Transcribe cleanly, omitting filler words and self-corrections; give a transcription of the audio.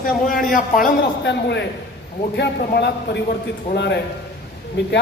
रस्त्यामुळे आणि या पाणंद रस्त्यांमुळे मोठ्या प्रमाणात परिवर्तित होणार आहे. मी त्या